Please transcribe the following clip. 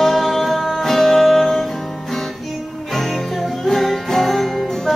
ง ยิ่งมีกันและกัน